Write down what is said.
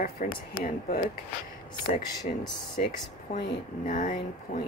Reference Handbook, section 6.9.